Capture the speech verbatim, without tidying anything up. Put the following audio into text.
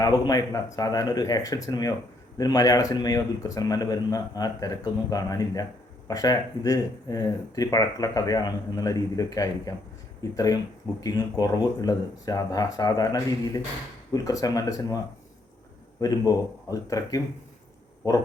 വ്യാപകമായിട്ടുള്ള സാധാരണ ഒരു ആക്ഷൻ സിനിമയോ ഒരു മലയാള സിനിമയോ ദുൽഖർ സൽമാന്റെ വരുന്ന ആ തിരക്കൊന്നും കാണാനില്ല. പക്ഷേ ഇത് ഇത്തിരി പഴക്കമുള്ള കഥയാണ് എന്നുള്ള രീതിയിലൊക്കെ ആയിരിക്കാം ഇത്രയും ബുക്കിംഗ് കുറവ് ഉള്ളത്. സാധാ സാധാരണ രീതിയിൽ ദുൽഖർ സൽമാന്റെ സിനിമ വരുമ്പോൾ അത് ഇത്രയ്ക്കും.